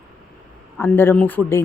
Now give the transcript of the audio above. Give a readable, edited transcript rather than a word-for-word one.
అందరము ఫుడ్.